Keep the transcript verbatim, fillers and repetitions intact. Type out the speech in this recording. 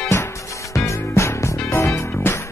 (no speech)